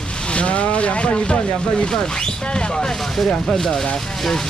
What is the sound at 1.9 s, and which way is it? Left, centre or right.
Speech, left.